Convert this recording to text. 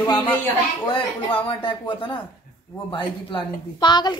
ओए पुलवामा अटैक हुआ था ना, वो भाई की प्लानिंग थी। पागल।